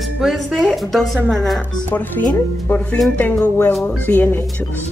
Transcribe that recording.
Después de 2 semanas, por fin tengo huevos bien hechos.